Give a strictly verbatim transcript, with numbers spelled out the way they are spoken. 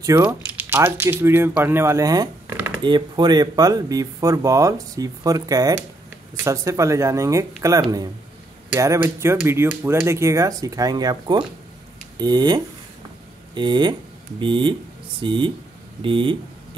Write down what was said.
बच्चों, आज के इस वीडियो में पढ़ने वाले हैं A for apple, B for ball, C for cat. तो सबसे पहले जानेंगे कलर नेम। प्यारे बच्चों, वीडियो पूरा देखिएगा, सिखाएंगे आपको A A B C D।